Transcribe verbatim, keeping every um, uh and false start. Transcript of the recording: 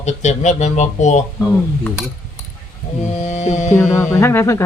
เต็มๆเลยแม่นบ่ปู อืม ถืออยู่ อืม เกี่ยวๆเราไปทางไหนเพิ่นก็